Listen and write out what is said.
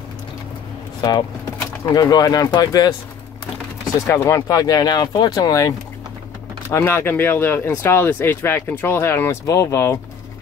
So I'm going to go ahead and unplug this. It's just got the one plug there. Now, unfortunately, I'm not going to be able to install this HVAC control head on this Volvo.